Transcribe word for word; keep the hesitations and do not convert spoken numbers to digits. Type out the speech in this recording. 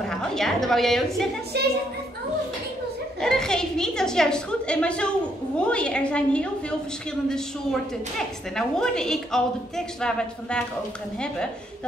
Verhaal, ja, dat wou jij ook zeggen? Zij zegt echt alles wat ik wil zeggen. Ja, dat geeft niet, dat is juist goed. En maar zo hoor je, er zijn heel veel verschillende soorten teksten. Nou hoorde ik al de tekst waar we het vandaag over gaan hebben.